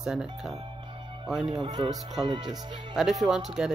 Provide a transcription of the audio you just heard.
Seneca or any of those colleges. But if you want to get